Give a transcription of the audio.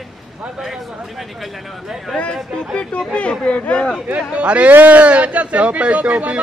में निकल जाने वाला है। टोपी टोपी। अरे टोपी टोपी।